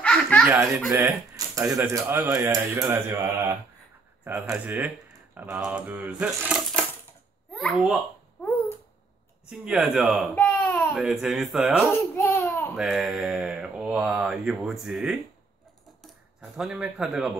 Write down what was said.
이게 아닌데. 다시, 다시. 아이고, 야, 일어나지 마라. 자, 다시. 하나, 둘, 셋. 우와. 신기하죠? 네. 네, 재밌어요? 네. 네. 우와, 이게 뭐지? 자, 터닝메카드가